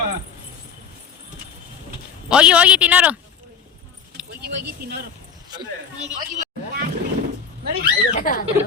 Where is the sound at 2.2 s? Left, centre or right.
Centre.